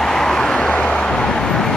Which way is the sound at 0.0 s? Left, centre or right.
Centre.